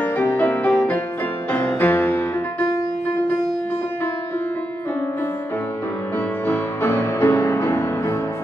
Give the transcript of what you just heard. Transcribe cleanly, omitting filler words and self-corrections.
(no speech)